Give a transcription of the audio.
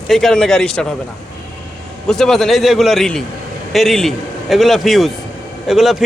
এই কারণে গাড়ি স্টার্ট হবে না, বুঝতে পারছেন? এই যে এগুলো রিলি, এই রিলি, এগুলো ফিউজ, এগুলো।